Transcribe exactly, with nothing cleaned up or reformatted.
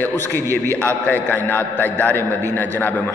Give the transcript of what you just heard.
उसके लिए भी आका कायनात ताजदार मदीना जनाब।